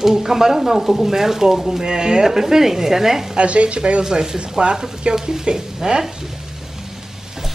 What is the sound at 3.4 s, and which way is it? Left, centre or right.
Speech, right.